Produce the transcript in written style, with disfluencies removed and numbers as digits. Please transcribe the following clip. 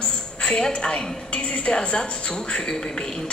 Fährt ein. Dies ist der Ersatzzug für ÖBB.